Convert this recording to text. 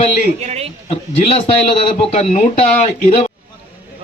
జిల్లా స్థాయిలో దాదాపు ఒక 120.